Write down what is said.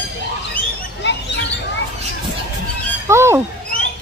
Oh.